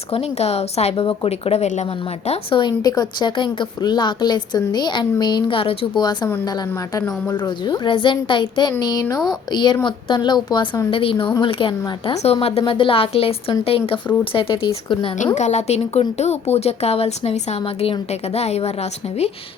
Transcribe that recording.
ఇంకా సాయిబాబా గుడికి కూడా వెళ్ళామన్నమాట. సో ఇంటికి వచ్చాక ఇంకా ఫుల్ ఆకలేస్తుంది. అండ్ మెయిన్గా ఆ రోజు ఉపవాసం ఉండాలన్నమాట నోముల రోజు. ప్రజెంట్ అయితే నేను ఇయర్ మొత్తంలో ఉపవాసం ఉండేది ఈ నోములకే అనమాట. సో మధ్య మధ్యలో ఆకలేస్తుంటే ఇంకా ఫ్రూట్స్ అయితే తీసుకున్నాను. ఇంకా అలా తినుకుంటూ పూజకు కావాల్సినవి సామాగ్రి ఉంటాయి కదా, అయ్యవారు రాసినవి.